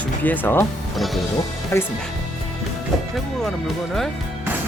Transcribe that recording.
준비해서 보내드리도록 하겠습니다. 태국으로 가는 물건을.